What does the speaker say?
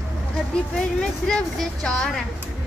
30 page में सिर्फ ये चार हैं।